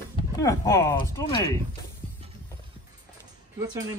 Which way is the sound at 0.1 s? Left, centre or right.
Centre.